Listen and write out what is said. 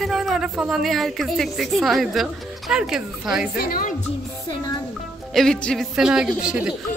Sena nerede falan diye herkes tek tek saydı. Herkesi saydı. Sena ceviz Sena değil. Evet, Ceviz Sena gibi bir şeydi.